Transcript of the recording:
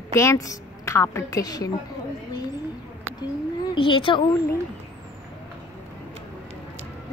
Dance competition. Old lady doing that? Yeah, it's an old lady.